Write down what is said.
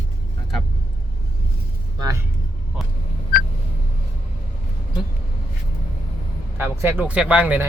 นะครับ ไป ถ้าบอกแซกลูกแซกบ้างเลยนะ